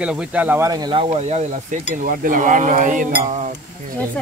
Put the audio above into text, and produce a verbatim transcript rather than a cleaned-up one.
Que lo fuiste a lavar en el agua allá de la sequía en lugar de lavarlo ahí en la...